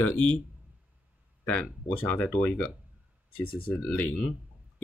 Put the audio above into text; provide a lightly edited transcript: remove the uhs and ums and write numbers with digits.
的1，但我想要再多一个，其实是0。